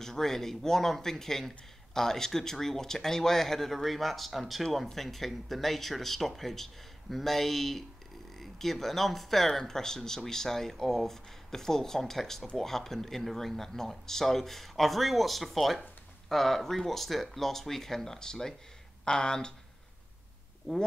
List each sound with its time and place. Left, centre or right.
0.0 s speech: centre
20.7 s speech: centre